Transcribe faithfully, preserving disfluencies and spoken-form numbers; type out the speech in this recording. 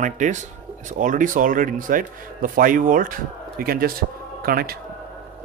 Connectors is already soldered inside the five volt. You can just connect.